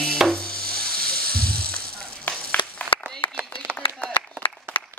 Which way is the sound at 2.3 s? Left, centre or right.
Left.